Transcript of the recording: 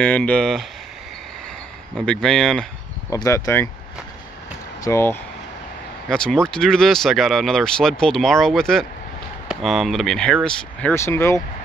And my big van, love that thing. So got some work to do to this. I got another sled pull tomorrow with it. That'll be in Harrisonville.